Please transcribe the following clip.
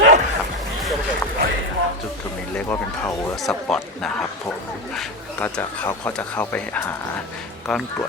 ครับ จุดตรงนี้เรียกว่าเป็น power spot นะครับผม เขาก็จะเข้าไปหาก้อนกรวด